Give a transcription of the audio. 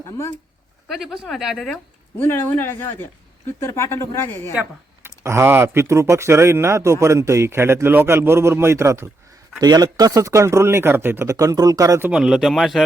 हा मग. कधीपासून होत्या आता त्या? उन्हाळ्याच्या होत्या, पित्तर पाटा लोक राहते त्या. त्या पा. हा, पितृपक्ष राहील ना तोपर्यंत ही खेड्यातल्या लोकांना बरोबर माहीत राहतं. तर याला कसंच कंट्रोल नाही करता येत. आता कंट्रोल करायचं म्हणलं त्या माशा.